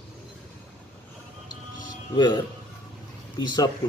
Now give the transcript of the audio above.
Square piece of.